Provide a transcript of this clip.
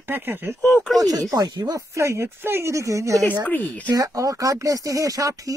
Back at it. Oh, great. Oh, just bitey, we're flying it again, yeah. Well, that's great. Yeah, oh, God bless the HRT.